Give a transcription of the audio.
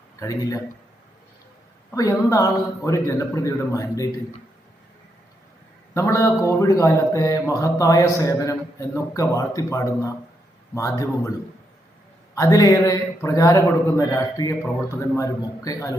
കഴിഞ്ഞില്ല. അപ്പോൾ എന്താണ് ഒരു ജനപ്രതിനിധിയുടെ മാൻഡേറ്റ്? നമ്മൾ കോവിഡ് കാലത്തെ മഹത്തായ സേവനം എന്നൊക്കെ വാഴ്ത്തിപ്പാടുന്ന മാധ്യമങ്ങളും അതിലേറെ പ്രചാരം കൊടുക്കുന്ന രാഷ്ട്രീയ പ്രവർത്തകന്മാരുമൊക്കെ.